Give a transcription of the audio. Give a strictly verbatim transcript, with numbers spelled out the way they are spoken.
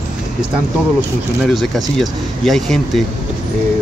Están todos los funcionarios de casillas y hay gente eh,